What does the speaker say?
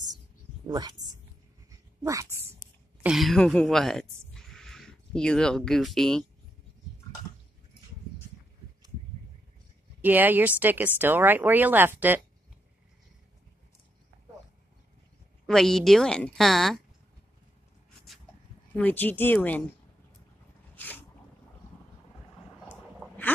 What? What? What? You little goofy. Yeah, your stick is still right where you left it. What you doing, huh? What you doing?